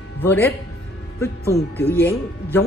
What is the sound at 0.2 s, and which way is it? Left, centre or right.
Speech, centre.